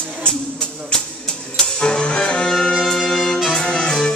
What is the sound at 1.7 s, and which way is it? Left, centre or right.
Music, left.